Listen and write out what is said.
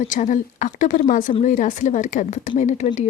Channel. October మాసంలో ఈ రాశుల వారికి అద్భుతమైనటువంటి